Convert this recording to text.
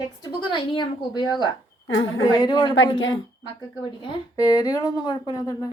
Text book ഇനി നമുക്ക് ഉപയോഗമാണ്. പേര് കുഴപ്പമില്ല. മക്കൾക്ക് പഠിക്കാൻ. പേരുകളൊന്നും കുഴപ്പമില്ലാത്തണ്ട്.